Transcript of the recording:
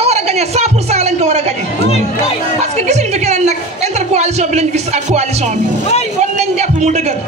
War a gagné 100% lañ ko war a gagné, parce que gisuñu fi keneen nag, intercoalition bi lañu gis ak coalition bi. Kon nañ jàpp mu dëgër.